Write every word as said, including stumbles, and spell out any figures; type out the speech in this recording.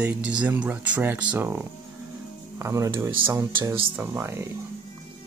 A December track, so I'm gonna do a sound test on my.